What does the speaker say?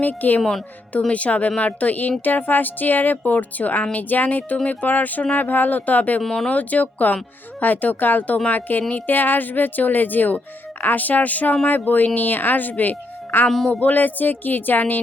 কেমন। তুমি সবেমাত্র ইন্টার ফার্স্ট ইয়ারে পড়ছো। আমি জানি তুমি পড়াশোনায় ভালো, তবে মনোযোগ কম। হয়তো কাল তোমাকে নিতে আসবে, চলে যেও। আসার সময় বই নিয়ে আসবে। আম্মু বলেছে কি জানি।